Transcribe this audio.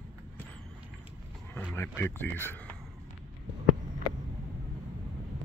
I might pick these.